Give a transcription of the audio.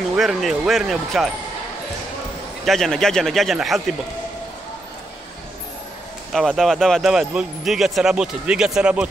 Увереннее, увереннее, Букай. Дядяна, дядяна, дядяна, хӀалтӀи бо. Давай, давай, давай, давай, двигаться, работать, двигаться, работать.